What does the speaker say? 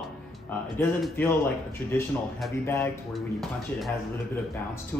It doesn't feel like a traditional heavy bag to where when you punch it, it has a little bit of bounce to